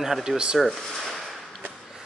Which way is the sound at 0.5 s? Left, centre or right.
Centre.